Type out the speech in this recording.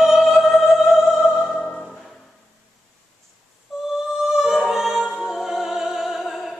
Forever.